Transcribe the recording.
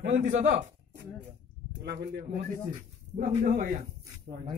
ମତେ ଦିଶ ତ? ବୁଲା ଖୋଲି ଦିଅ। ମତେ ଦିଶଛି। ବୁଲା ଖୋଲି ଦିଅ ଆଜ୍ଞା।